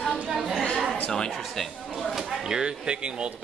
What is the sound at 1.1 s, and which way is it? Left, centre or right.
Speech, centre.